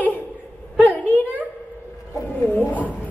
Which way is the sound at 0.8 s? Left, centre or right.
Left.